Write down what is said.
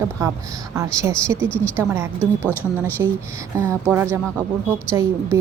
ভাব। আর স্যাঁতসেঁতে জিনিসটা আমার একদমই পছন্দ না, সেই পরার জামা কাপড় হোক চাই।